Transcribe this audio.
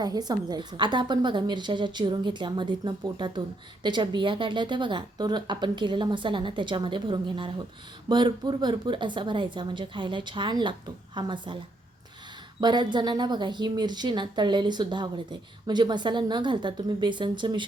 आहे समजायचं. आता आपण बघा मिरच्या ज्या चिरून घेतल्या मधीतनं पोटातून त्याच्या बिया काढल्या होत्या बघा, तो आपण केलेला मसाला ना त्याच्यामध्ये भरून घेणार आहोत. भरपूर भरपूर असा भरायचा, म्हणजे खायला छान लागतो हा मसाला. बऱ्याच जणांना बघा ही मिरची ना तळलेलीसुद्धा आवडते, म्हणजे मसाला न घालता तुम्ही बेसनचं मिश्रण.